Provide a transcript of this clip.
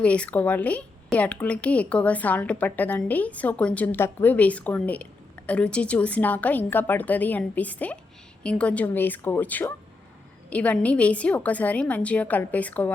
వేసుకోవాలి. ఈ అటుకులకి ఎక్కువగా సాల్ట్ పట్టదండి, సో కొంచెం తక్కువే వేసుకోండి. రుచి చూసినాక ఇంకా పడుతుంది అనిపిస్తే ఇంకొంచెం వేసుకోవచ్చు. ఇవన్నీ వేసి ఒకసారి మంచిగా కలిపేసుకోవాలి.